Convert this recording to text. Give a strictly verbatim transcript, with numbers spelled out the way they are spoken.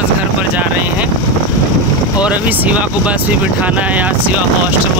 घर पर जा रहे हैं और अभी शिवा को बस भी बिठाना है। आज शिवा हॉस्टल।